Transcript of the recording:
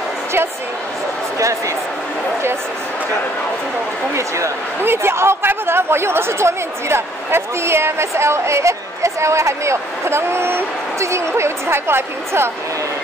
Genesis。 Genesis。 Genesis。桌面级的。桌面级哦，怪不得我用的是桌面级的，FDM、SLA、SLA 还没有，可能最近会有几台过来评测。